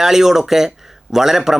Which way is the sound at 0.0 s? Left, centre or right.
Centre.